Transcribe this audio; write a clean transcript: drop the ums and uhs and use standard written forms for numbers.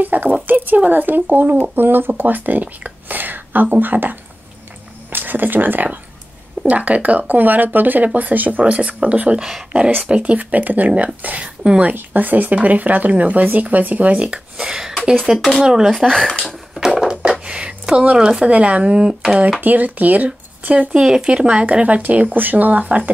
Dacă poftiți, vă dați link-ul, nu vă costă nimic. Acum, hai da, să trecem la treabă. Da, cred că cum vă arăt produsele, pot să și folosesc produsul respectiv pe tenul meu. Măi, ăsta este preferatul meu, vă zic, vă zic, vă zic. Este tonerul ăsta. Tonerul ăsta de la Tirtir. Tirtir e firma aia care face cușunul ăla foarte